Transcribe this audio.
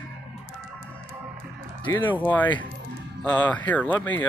Do you know why? Here, let me